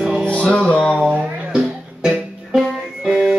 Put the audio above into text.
So long.